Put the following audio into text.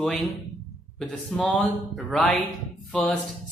Going with a small right first.